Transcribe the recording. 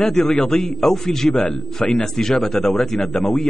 النادي الرياضي أو في الجبال، فإن استجابة دورتنا الدموية.